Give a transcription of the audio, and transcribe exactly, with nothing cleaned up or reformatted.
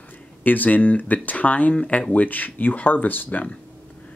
is in the time at which you harvest them.